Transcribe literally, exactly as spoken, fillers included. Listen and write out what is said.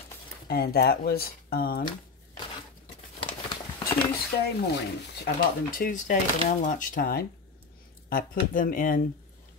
And that was on Tuesday morning. I bought them Tuesday around lunchtime. I put them in.